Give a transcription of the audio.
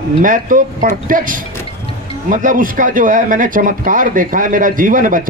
मैं तो प्रत्यक्ष मतलब उसका जो है मैंने चमत्कार देखा है, मेरा जीवन बचा।